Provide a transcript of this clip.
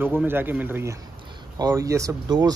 लोगों में जाके मिल रही है। और ये सब डोर्स।